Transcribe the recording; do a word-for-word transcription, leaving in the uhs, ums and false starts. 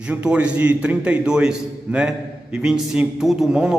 Juntores de trinta e dois, né? E vinte e cinco, tudo mono.